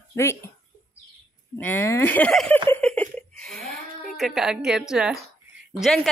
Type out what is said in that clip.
Di. Ah. Kakaakyat siya. Diyan ka.